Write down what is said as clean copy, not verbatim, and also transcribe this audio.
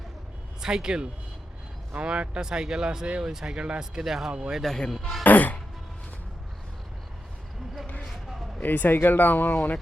Cycle, আমার একটা cycle আছে, ওই সাইকেলটা আজকে দেখাবো। এই দেখেন, এই সাইকেলটা আমার অনেক।